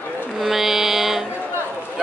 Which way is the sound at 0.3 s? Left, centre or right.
Centre.